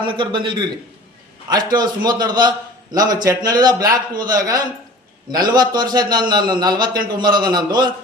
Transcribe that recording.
ಕಾರ್ಮಿಕರು ಬಂದಿಲ್ರಿ ಇಲ್ಲಿ. ಅಷ್ಟು ಸುಮತ್ ನಡ್ದ. ನಮ್ಮ ಚಟ್ನಳ್ಳಿದ ಬ್ಲಾಕ್ ಹೋದಾಗ 40 ವರ್ಷ ಆಯ್ತು. ನಾನು 48 ಉಮರ್ ಅದ ನಂದು.